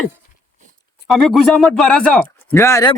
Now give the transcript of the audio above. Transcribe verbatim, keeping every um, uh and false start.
અમે ગુજામાં જ ભરા છો. લે અરે.